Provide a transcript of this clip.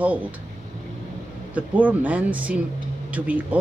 Cold. The poor man seemed to be.